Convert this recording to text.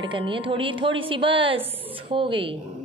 करनी है थोड़ी थोड़ी सी, बस हो गई।